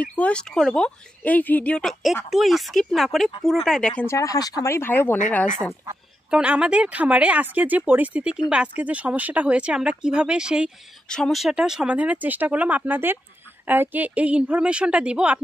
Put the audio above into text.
Request করব এই ভিডিওটা একটু স্কিপ না করে পুরোটাই দেখেন যারা হাঁস খামারি ভাই বোনেরা আছেন। কারণ আমাদের খামারে আজকে যে পরিস্থিতি কিংবা আজকে যে সমস্যাটা হয়েছে, আমরা কিভাবে সেই সমস্যাটা সমাধানের চেষ্টা করলাম, আপনাদের কে এই ইনফরমেশনটা দিব।